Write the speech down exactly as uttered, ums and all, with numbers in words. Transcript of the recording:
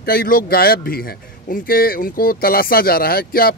कई लोग गायब भी हैं, उनके उनको तलाशा जा रहा है। क्या?